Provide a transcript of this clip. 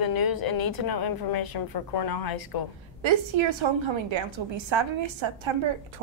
The news and need-to-know information for Cornell High School. This year's homecoming dance will be Saturday, September